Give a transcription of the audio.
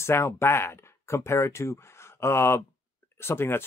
Sound bad compared to something that's